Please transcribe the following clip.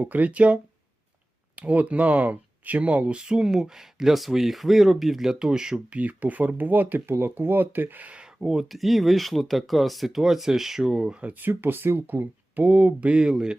Покриття. От, на чималу суму для своїх виробів, для того, щоб їх пофарбувати, полакувати. От, і вийшла така ситуація, що цю посилку побили.